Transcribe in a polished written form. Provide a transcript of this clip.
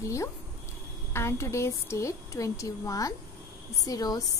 And today's date 21/06.